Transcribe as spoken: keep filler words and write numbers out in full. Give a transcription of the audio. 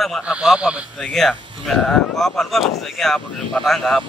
Ako hapo ametutegea. Tume- Ako hapo alikuwa ametutegea hapo, tulimpatanga hapo.